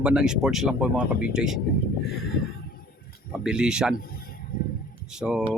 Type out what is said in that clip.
Ng sports lang po, mga ka-BJ. Pabilisan. So,